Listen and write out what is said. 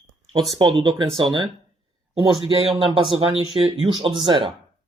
Od spodu dokręcone umożliwiają nam bazowanie się już od zera.